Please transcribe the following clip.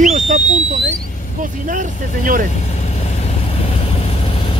Está a punto de cocinarse, señores.